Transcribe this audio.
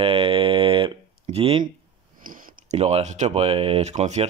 Gin. Y luego a las 8 pues concierto.